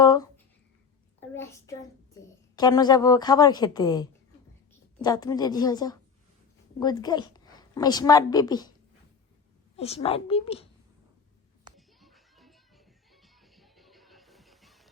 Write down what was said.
রেস্টুরেন্টে। কেন যাব? খাবার খেতে। যাও, তুমি রেডি হয়ে যাও। Good girl, my smart baby, my smart baby.